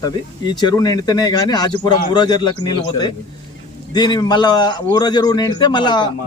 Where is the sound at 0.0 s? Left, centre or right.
Centre.